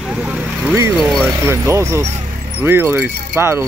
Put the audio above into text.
Ruido estruendosos, ruido de disparos.